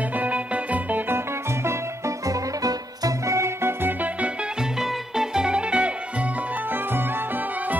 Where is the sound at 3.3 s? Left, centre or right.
Right.